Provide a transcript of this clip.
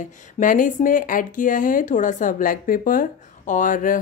मैंने इसमें ऐड किया है थोड़ा सा ब्लैक पेपर और।